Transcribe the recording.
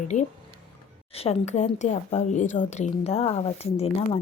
ಸಂಕ್ರಾಂತಿ ಹಬ್ಬ ಇರೋದ್ರಿಂದ ಆವತ್ತಿನ ದಿನ.